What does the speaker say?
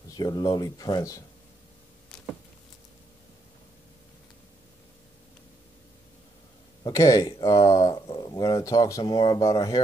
It's your lowly prince. Okay, we're going to talk some more about our hair.